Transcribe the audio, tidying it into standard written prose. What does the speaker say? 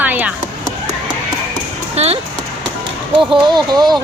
อะไรอ่ะ ฮะ โอ้โห โอ้โห โอ้